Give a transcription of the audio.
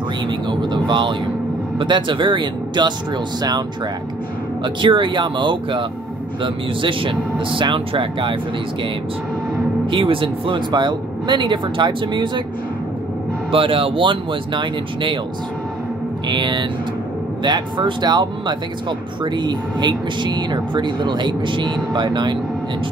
Screaming over the volume. But that's a very industrial soundtrack. Akira Yamaoka, the musician, the soundtrack guy for these games, he was influenced by many different types of music, but one was Nine Inch Nails. And that first album, I think it's called Pretty Hate Machine or Pretty Little Hate Machine by Nine Inch